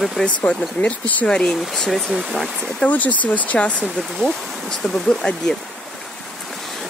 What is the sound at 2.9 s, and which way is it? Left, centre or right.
Speech, left.